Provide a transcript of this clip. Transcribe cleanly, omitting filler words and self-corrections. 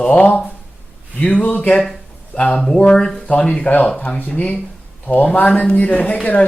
You will get more done이니까요. 당신이 더 많은 일을 해결할